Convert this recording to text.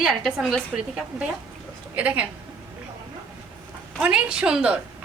আর একটা সানগ্লাস পরে দেখি আপনি ভাইয়া, এ দেখেন অনেক সুন্দর।